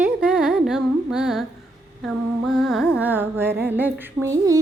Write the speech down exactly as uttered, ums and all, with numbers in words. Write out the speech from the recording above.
అమ్మ అమ్మా వరలక్ష్మీ.